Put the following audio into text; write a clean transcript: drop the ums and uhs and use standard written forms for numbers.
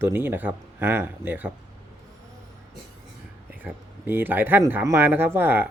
ตัวนี้นะครับเนี่ยครับ นี่ครับมีหลายท่านถามมานะครับว่า